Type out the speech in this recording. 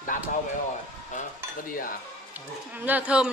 Đạp tao mày rồi. Hả? Có đi à? Rất là thơm.